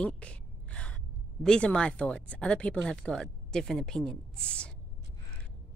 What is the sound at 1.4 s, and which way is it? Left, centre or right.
Speech, centre.